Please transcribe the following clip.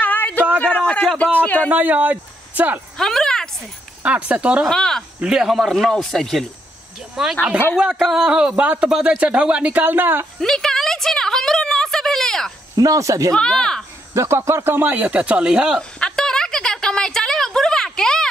तगड़ा के बात नहीं है। चल हमरो 800। 800 तोरा? हां। ले हमर 900 भेल। आ ढौआ कहाँ हो? बात बजै छै ढौआ निकालना। निकालै छी ना, हमरो 900 भेलै। 900 भेल। हां। ककर कमाई एते चलै है? आ तोरा ककर कमाई चलै हो बुढ़वा के?